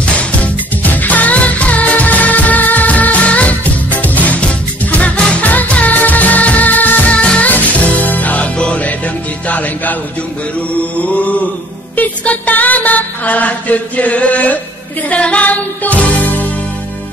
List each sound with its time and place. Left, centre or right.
0.0 s music: left
11.0 s mantra: left
12.0 s music: left